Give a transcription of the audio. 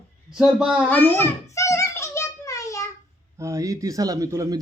चल बा आणू. सलामी येत नाही या. हा, ही ती सलामी तुला मी.